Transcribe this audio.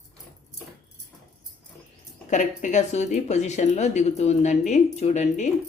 కరెక్ట్గా సూది పొజిషన్లో దిగుతూ ఉందండి, చూడండి.